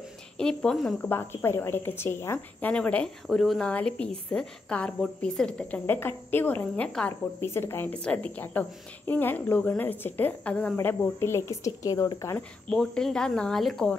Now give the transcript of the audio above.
ഇനിയിപ്പം നമുക്ക് ബാക്കി പരിപാടിയൊക്കെ ചെയ്യാം. ഞാനിവിടെ ഒരു 4 piece cardboard piece എടുത്തിട്ടുണ്ട്. കട്ടി കുറഞ്ഞ കാർഡ്ബോർഡ് പീസ് എടുക്കാനായിട്ട് ശ്രദ്ധിക്കാം കേട്ടോ. ഇനി ഞാൻ ഗ്ലൂ ഗണ്ണ് വെച്ചിട്ട് അത് നമ്മുടെ ബോട്ടിലേക്ക് സ്റ്റിക്ക് ചെയ്ത് കൊടുക്കുകയാണ്. ബോട്ടിലിന്റെ ആ 4